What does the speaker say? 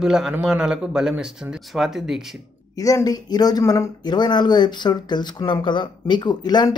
అనుమానాలకు బలమిస్తుంది స్వాతి దీక్షిత్. ఇదే అండి ఈరోజు మనం 24వ ఎపిసోడ్ తెలుసుకున్నాం కదా. మీకు ఇలాంటి